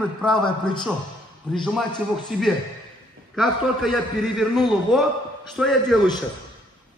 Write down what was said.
Правое плечо, прижимать его к себе. Как только я перевернул его, что я делаю сейчас?